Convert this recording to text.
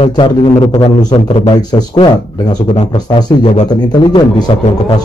Cardin merupakan lulusan terbaik Seskoad dengan segudang prestasi jabatan intelijen di Satuan Kopassus.